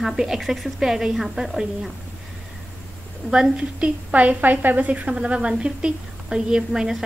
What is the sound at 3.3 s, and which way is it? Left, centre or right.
A woman's voice, centre.